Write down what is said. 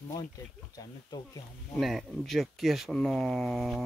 Nè, giờ kia nó.